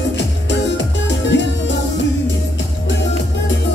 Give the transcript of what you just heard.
Viendra plus.